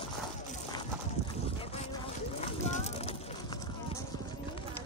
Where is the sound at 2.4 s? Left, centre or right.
Centre.